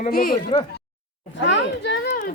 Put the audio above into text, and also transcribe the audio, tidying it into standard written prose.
কি?